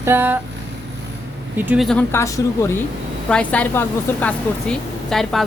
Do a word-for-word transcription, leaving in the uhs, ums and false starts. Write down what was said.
একটা ইউটিউবে যখন কাজ শুরু করি, প্রায় চার পাঁচ বছর কাজ করছি, চার পাঁচ।